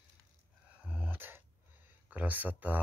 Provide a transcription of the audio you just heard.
Вот. Красота.